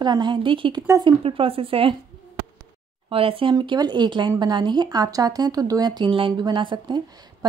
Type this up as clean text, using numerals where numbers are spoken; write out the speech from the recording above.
बनाना है। देखिए कितना सिंपल प्रोसेस है। और ऐसे हमें केवल एक लाइन बनानी है। आप चाहते हैं तो 2 या 3 लाइन भी बना सकते हैं, पर।